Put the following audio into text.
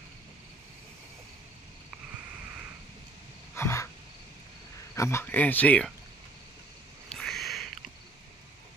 Come on. Come on, I see you.